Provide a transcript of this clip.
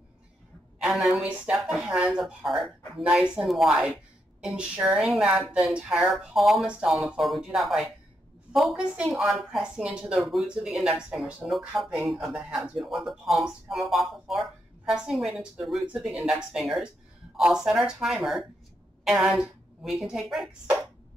And then we step the hands apart nice and wide, ensuring that the entire palm is still on the floor. We do that by focusing on pressing into the roots of the index finger, so no cupping of the hands. We don't want the palms to come up off the floor. Pressing right into the roots of the index fingers. I'll set our timer, and we can take breaks.